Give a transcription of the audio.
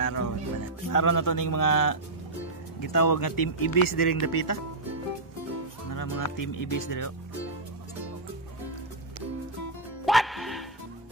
Klaro na to ning mga gitawag nga Team Ibis diring dapita. Nara mga Team Ibis dire. What?